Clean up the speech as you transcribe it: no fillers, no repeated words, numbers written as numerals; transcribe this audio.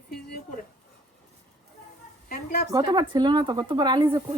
গতবার ছিল না তো, গতবার আলিজে।